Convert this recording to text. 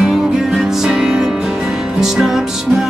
Gets in and stops my.